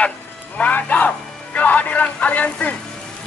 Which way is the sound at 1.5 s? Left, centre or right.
Left.